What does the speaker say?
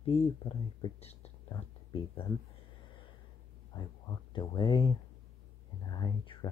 Be, but I pretended not to be them. I walked away, and I trusted.